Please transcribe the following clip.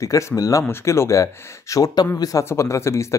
Tickets मिलना मुश्किल हो गया है। शॉर्ट टर्म में भी 715 से 20 तक।